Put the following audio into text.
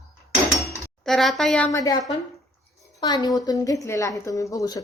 तर आता यामध्ये आपण पाणी ओतून घेतलेलं आहे, तुम्ही बघू शकता.